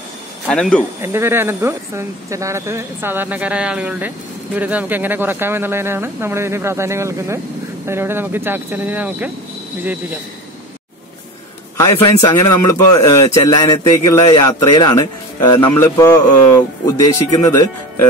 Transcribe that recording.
അനന്തു. എന്റെ പേര് അനന്തു. ചെല്ലാനത്ത് സാധാരണക്കാരായ ആളുകളുടെ ദുരിതം നമുക്ക് എങ്ങനെ കുറക്കാം എന്നുള്ളതിനാണ് നമ്മൾ ഇതിന് പ്രാധാന്യം നൽകുന്നത്. അതിലൂടെ നമുക്ക് ചാക്ക് ചലഞ്ച് നമുക്ക് വിജയിപ്പിക്കാം. ഹായ് ഫ്രണ്ട്സ്, അങ്ങനെ നമ്മളിപ്പോ ചെല്ലാനത്തേക്കുള്ള യാത്രയിലാണ്. നമ്മളിപ്പോ ഉദ്ദേശിക്കുന്നത്.